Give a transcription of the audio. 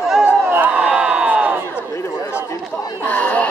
Vede, vorrei spinto.